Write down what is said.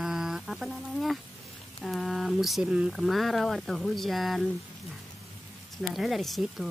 Apa namanya, musim kemarau atau hujan. Nah, sebenarnya dari situ.